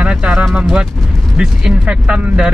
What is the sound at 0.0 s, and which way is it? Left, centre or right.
Vehicle, right.